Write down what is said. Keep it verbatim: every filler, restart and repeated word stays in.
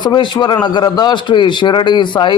ಬಸವೇಶ್ವರ ನಗರದ ಶ್ರೀ ಶಿರಡಿ ಸಾಯಿ.